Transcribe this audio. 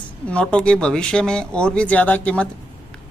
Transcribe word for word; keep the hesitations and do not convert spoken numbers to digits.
नोटों की भविष्य में और भी ज़्यादा कीमत।